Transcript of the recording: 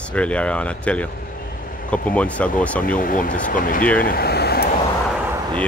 Earlier on, I tell you, a couple months ago, some new homes is coming there, innit?